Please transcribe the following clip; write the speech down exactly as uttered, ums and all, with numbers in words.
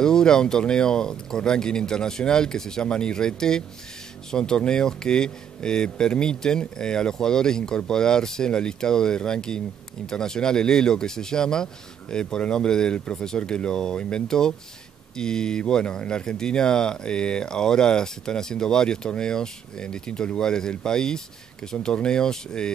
Un torneo con ranking internacional que se llaman I R T. Son torneos que eh, permiten eh, a los jugadores incorporarse en el listado de ranking internacional, el E L O que se llama, eh, por el nombre del profesor que lo inventó. Y bueno, en la Argentina eh, ahora se están haciendo varios torneos en distintos lugares del país, que son torneos eh,